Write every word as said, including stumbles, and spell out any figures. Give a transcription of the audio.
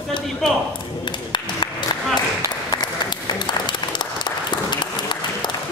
Thirty-four.